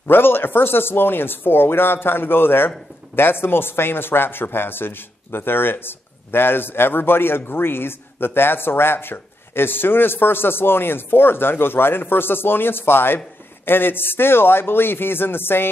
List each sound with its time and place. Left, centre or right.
0.0 s speech: left